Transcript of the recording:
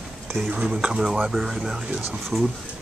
Danny Rubin coming to the library right now, getting some food.